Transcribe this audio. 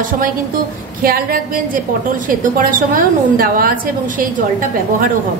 সময় কিন্তু খেয়াল রাখবেন যে পটল সেদ্ধ করার সময়ও নুন দেওয়া আছে এবং সেই জলটা ব্যবহারও হবে।